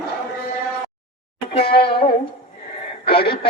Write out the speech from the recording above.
కడుప.